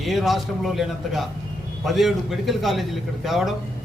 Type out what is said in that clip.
ఏ రాష్ట్రంలో లేనంతగా 17 మెడికల్ కాలేజీలు ఇక్కడ తేవడం.